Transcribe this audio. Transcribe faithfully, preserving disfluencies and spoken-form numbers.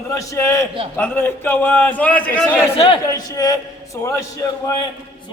पंधराशे, पंधरा एकावन्न, सोळाशे, एक्याऐंशी, सोळाशे रुपये.